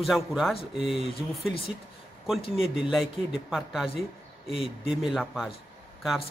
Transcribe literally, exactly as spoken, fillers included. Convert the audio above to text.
Vous encourage et je vous félicite. Continuez de liker, de partager et d'aimer la page. Car